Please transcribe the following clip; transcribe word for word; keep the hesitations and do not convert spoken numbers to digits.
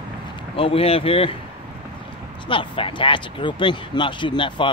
What we have here, it's not a fantastic grouping. I'm not shooting that far.